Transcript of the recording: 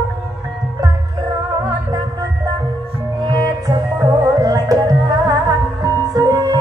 Tak kira dangdutan jebul.